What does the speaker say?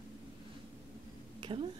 Come on.